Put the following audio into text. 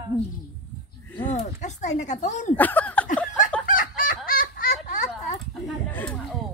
Oh, kastay nakaton. Akala mo nga, oh.